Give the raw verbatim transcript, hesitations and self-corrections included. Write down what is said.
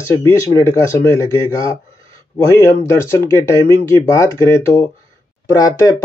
से बीस मिनट का समय लगेगा। वहीं हम दर्शन के टाइमिंग की बात करें तो प्रातः।